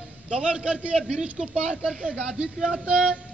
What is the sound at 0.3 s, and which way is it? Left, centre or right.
Speech, right.